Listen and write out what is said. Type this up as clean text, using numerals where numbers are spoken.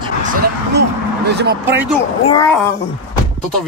Sa dam dnu, že ma prejdú. Toto.